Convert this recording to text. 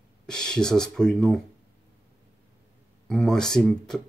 Și să spui nu. Mă simt.